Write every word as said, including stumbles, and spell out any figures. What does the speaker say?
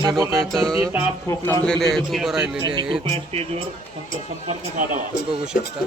लोक इथं थांबलेले आहेत, उभं राहिलेले आहेत. कृपया स्टेजवर संपर्क साधावा. तुम्ही बघू शकता.